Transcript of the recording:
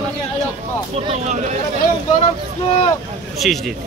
Kulci jdid.